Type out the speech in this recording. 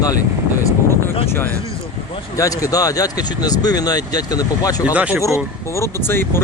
Далі, дивись, поворот не виключає. Дядька, да, дядька чуть не збив, і навіть дядька не побачив, але І далі поворот до цієї пори.